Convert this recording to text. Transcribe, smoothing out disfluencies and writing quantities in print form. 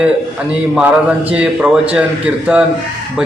आणि महाराजांचे प्रवचन, कीर्तन.